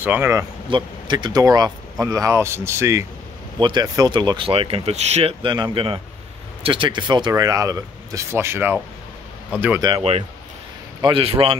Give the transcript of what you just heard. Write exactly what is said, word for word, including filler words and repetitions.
So I'm gonna look, take the door off under the house and see what that filter looks like. And if it's shit, then I'm gonna just take the filter right out of it. Just flush it out. I'll do it that way. I'll just run.